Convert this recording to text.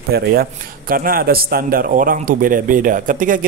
Ya, karena ada standar orang tuh beda-beda. Ketika